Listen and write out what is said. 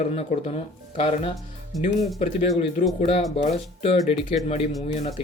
ಕೊಡ್ತಾನೋ. ಕಾರಣ, ನೀವು ಪ್ರತಿಭೆಗಳು ಇದ್ದರೂ ಕೂಡ ಭಾಳಷ್ಟು ಡೆಡಿಕೇಟ್ ಮಾಡಿ ಮೂವಿಯನ್ನು.